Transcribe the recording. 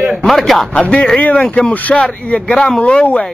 Marka haddii ciidanka mushaar iyo garaam loo waayo.